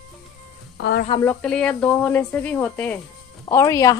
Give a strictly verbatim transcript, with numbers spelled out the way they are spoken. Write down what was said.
और हम लोग के लिए दो होने से भी होते हैं। और यहाँ।